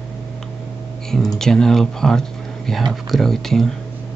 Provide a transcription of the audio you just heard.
In general part we have gravity.